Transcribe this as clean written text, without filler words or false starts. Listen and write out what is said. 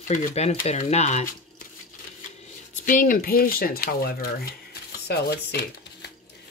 For your benefit or not. It's being impatient, however. So let's see.